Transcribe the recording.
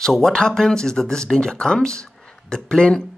So what happens is that this danger comes, the plane